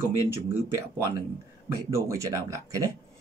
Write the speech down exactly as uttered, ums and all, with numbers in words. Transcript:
ក៏មានជំងឺពាក់ព័ន្ធនឹងបេះដូងអីជាដើមឡាឃើញទេ?